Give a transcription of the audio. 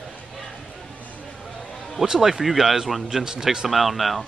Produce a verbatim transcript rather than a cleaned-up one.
What's it like for you guys when Jensen takes the mound now?